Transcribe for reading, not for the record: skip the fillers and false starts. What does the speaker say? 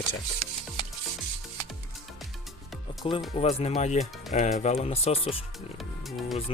Качати. Коли у вас немає велонасосу,